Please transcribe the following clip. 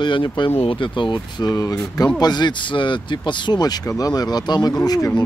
Я не пойму, вот эта вот композиция типа сумочка, да, наверное, а там игрушки внутри.